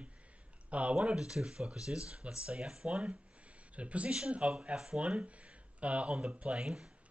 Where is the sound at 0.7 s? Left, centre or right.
Right.